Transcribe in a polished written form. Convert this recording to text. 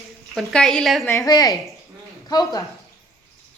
पण काय इलाज नाही. होय आहे, खाऊ का?